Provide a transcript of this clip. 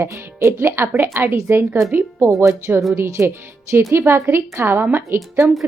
એટલે આપણે આ ડિઝાઇન કરવી બહુ જ જરૂરી છે, જેથી ભાખરી ખાવામાં એકદમ.